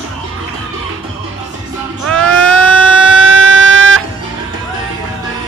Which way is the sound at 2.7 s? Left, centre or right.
Right.